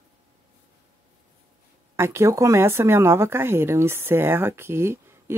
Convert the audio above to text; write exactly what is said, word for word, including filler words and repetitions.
Aqui eu começo a minha nova carreira, eu encerro aqui e